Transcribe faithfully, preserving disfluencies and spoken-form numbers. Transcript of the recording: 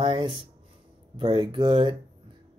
Nice, very good.